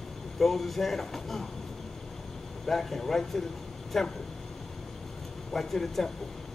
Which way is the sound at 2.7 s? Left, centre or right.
Centre.